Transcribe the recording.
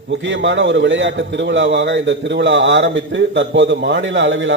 முக்கியமான ஒரு விளையாட்டு திருவிழாவாக இந்த திருவிழா ஆரம்பித்து தற்போது மாநில அளவிலான.